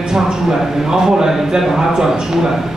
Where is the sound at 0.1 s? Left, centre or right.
Centre.